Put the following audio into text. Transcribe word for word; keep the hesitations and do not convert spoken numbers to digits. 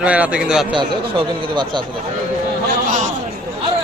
ভাইয়ের হাতে কিন্তু বাচ্চা আছে, শৌখিন কিন্তু বাচ্চা আছে দর্শক।